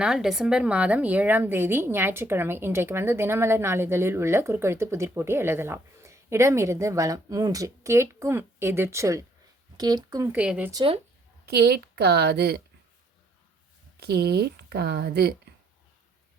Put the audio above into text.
நாள் டிசம்பர் மாதம் 7ஆம் தேதி ஞாயிற்றுக்கிழமை. இன்றைக்கு வந்து தினமலர் நாளிதழில் உள்ள குறுக்கெழுத்து புதிர் போட்டியை எழுதலாம். இடமிருந்து வலம். 3. கேட்கும் எதிர்ச்சொல். கேட்கும் எதிர்ச்சொல் கேட்காது. கேட்காது.